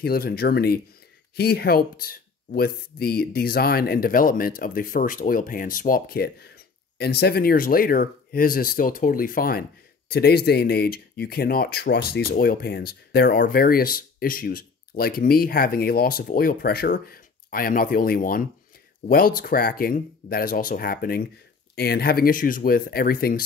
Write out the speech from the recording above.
He lives in Germany. He helped with the design and development of the first oil pan swap kit. And 7 years later, his is still totally fine. Today's day and age, you cannot trust these oil pans. There are various issues, like me having a loss of oil pressure. I am not the only one. Welds cracking, that is also happening, and having issues with everything.